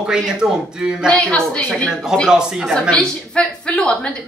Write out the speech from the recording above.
Och inget ont, du är en vettig och Nej, alltså säkert har bra sidor. Alltså, men förlåt, men.